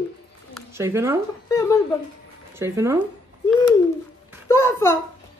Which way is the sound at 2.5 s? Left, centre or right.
Centre.